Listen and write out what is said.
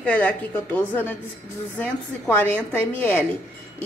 Aqui que eu tô usando é de 240 ml.